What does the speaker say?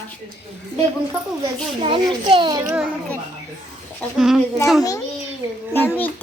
বেগুন খাবো, বেগুন।